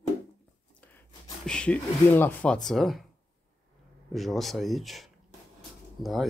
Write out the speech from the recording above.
Și vin la față, jos aici, da?